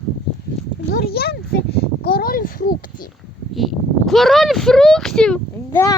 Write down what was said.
Дур'ян — це король фруктів. Король фруктів? Да.